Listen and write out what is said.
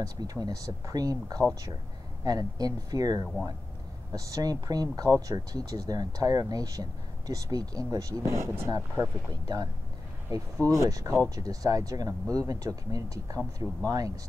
Between a supreme culture and an inferior one. A supreme culture teaches their entire nation to speak English, even if it's not perfectly done. A foolish culture decides they're going to move into a community, come through lying,